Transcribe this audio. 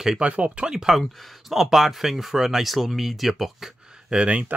cape. I thought £20, it's not a bad thing for a nice little media book. It ain't.